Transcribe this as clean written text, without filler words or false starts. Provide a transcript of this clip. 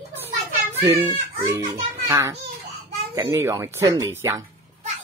陳理香，跟你講陳理香。